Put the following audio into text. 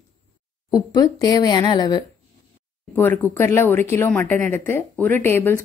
உப்பு தேவையான அளவு. இப்போ ஒரு குக்கரில் 1 கிலோ மட்டன் எடுத்து 1 டேபிள்